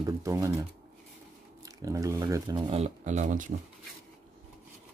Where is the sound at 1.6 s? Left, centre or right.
Centre; by 3.5 s right.